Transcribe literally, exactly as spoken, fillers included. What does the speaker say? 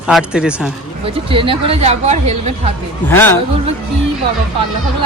আটত্রিশ, হ্যাঁ। বলছি ট্রেনে করে যাবো আর হেলমেট হাতে। হ্যাঁ। সবাই বলবে কি বাবা পাগলা ফাগলা।